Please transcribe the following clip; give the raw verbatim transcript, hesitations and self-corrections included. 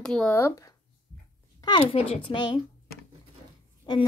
Globe. Kind of fidgets me. And